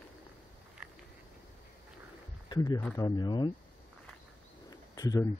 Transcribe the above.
특이하다면 주전.